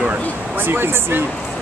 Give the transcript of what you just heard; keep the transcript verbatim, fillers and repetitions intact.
York. So you can see.